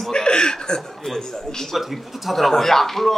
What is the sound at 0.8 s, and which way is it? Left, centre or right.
A man's voice, centre.